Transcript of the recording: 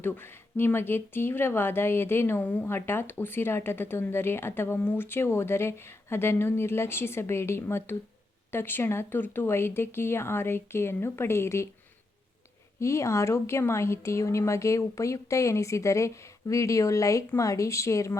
ನಿಮಗೆ ತೀವ್ರವಾದ ಎದೆನೋವು, ಹಠಾತ್ ಉಸಿರಾಟದ ತೊಂದರೆ ಅಥವಾ ಮೂರ್ಛೆ ಹೋದರೆ ಅದನ್ನು ನಿರ್ಲಕ್ಷಿಸಬೇಡಿ ಮತ್ತು ತಕ್ಷಣ ತುರ್ತು ವೈದ್ಯಕೀಯ ಆರೈಕೆಯನ್ನು ಪಡೆಯಿರಿ. ಈ ಆರೋಗ್ಯ ಮಾಹಿತಿಯು ನಿಮಗೆ ಉಪಯುಕ್ತ ಎನಿಸಿದರೆ ವಿಡಿಯೋ ಲೈಕ್ ಮಾಡಿ, ಶೇರ್.